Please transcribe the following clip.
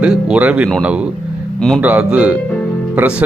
உறவின் உணவு. மூன்றாவது.